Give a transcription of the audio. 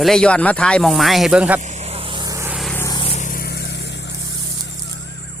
เลยย้อนมาถ่ายหม่องหมายให้เบิ่งครับ